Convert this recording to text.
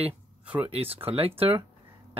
Through its collector.